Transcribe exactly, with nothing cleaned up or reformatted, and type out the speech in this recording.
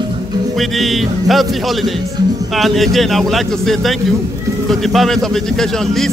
With the healthy holidays. And again, I would like to say thank you to the Department of Education.